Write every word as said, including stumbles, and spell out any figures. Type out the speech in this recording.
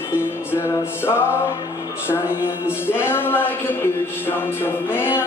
Things that I saw, trying to stand like a big strong tough man.